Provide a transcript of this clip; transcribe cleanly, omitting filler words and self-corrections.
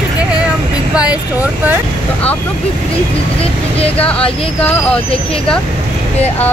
चुके हैं हम big by store पर, तो आप लोग भी प्लीज़ विजिट कीजिएगा, आइएगा और देखिएगा कि।